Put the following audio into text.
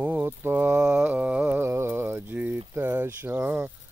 tacî te şa.